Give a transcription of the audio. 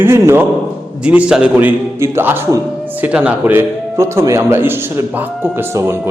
বিভিন্ন জিনিস চালু করি, কিন্তু আসুন সেটা না করে প্রথমে আমরা ঈশ্বরের বাক্যকে শ্রবণ করি।